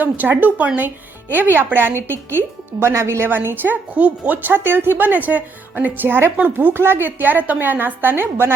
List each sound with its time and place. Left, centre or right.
0.0 s a woman's voice: right
3.2 s speech: right
3.9 s speech: right